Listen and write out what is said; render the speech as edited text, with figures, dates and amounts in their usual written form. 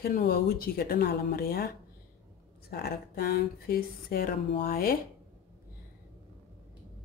Kan waa wejiga dhanaa la mariyaa, saa aragtaan, face serum waaye.